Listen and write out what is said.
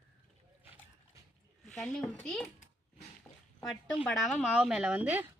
தண்ணி ஊற்றி பட்டும் படாமல் மாவு மேலே வந்து